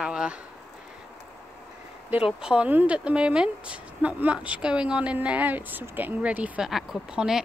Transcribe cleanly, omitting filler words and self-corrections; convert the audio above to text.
Our little pond at the moment. Not much going on in there. It's sort of getting ready for aquaponics.